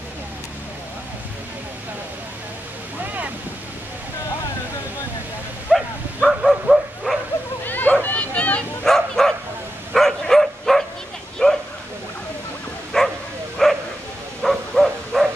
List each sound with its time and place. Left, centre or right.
5.7 s bow-wow: centre
6.2 s bow-wow: centre
7.6 s a sound: left
8.8 s bow-wow: centre
12.9 s bow-wow: centre
14.4 s dog: centre